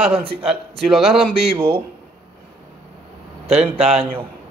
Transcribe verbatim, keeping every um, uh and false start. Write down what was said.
Si, si lo agarran vivo, treinta años.